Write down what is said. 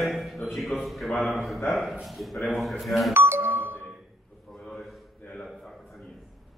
Los chicos que van a presentar y esperemos que sean de los proveedores de la artesanía.